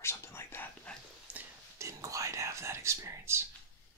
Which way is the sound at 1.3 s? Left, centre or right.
Centre.